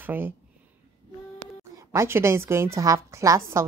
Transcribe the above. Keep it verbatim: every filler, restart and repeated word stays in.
My children is going to have class.